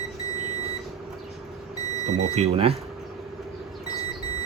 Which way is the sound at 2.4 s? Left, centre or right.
Right.